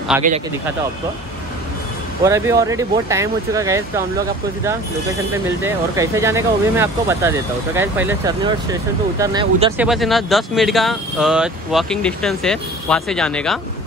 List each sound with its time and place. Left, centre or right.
0.1 s speech: centre
2.2 s speech: centre
5.6 s speech: centre